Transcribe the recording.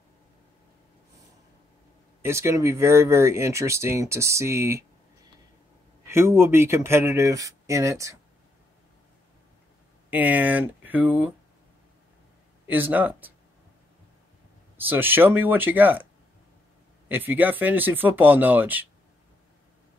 It's going to be very, very interesting to see who will be competitive in it and who is not. So show me what you got. If you got fantasy football knowledge,